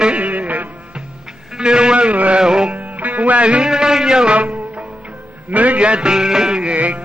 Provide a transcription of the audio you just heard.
وهي مجدي.